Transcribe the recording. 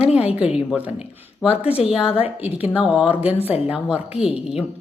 അങ്ങനെ ആയി കഴിയുമ്പോൾ തന്നെ വർക്ക് ചെയ്യാതെ ഇരിക്കുന്ന ഓർഗൻസ് എല്ലാം വർക്ക് ചെയ്യുകയും.